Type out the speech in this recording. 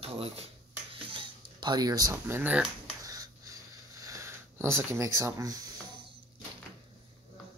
Put like putty or something in there. Unless I can make something.